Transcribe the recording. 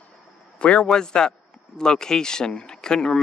Where was that location? I couldn't remember.